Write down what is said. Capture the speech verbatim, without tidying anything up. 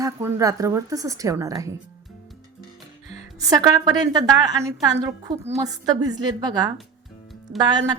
झाकून रात्रभर तसंच ठेवणार आहे. सकाळपर्यंत डाळ आणि तांदूळ खूप मस्त भिजलेत बघा. डाळांना.